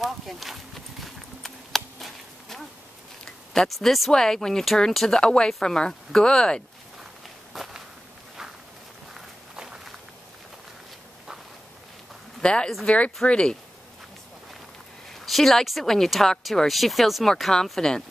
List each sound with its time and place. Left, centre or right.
0.0 s clip-clop: centre
3.3 s a sound: centre
4.1 s speech: centre
7.5 s walk: centre
12.4 s speech: centre
15.1 s speech: centre